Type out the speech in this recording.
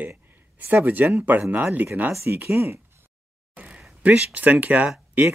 सब जन पढ़ना लिखना सीखें। पृष्ठ संख्या।